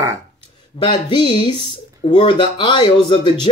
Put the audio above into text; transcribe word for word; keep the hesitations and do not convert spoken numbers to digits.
By these were the isles of the